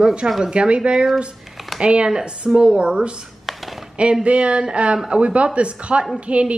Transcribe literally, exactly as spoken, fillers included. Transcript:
Milk chocolate gummy bears and s'mores. And then um, we bought this cotton candy.